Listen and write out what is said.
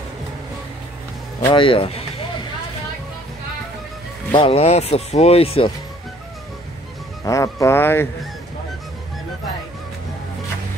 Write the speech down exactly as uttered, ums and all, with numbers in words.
Aí, ó. Balança, foice, ó. Rapaz. É meu pai.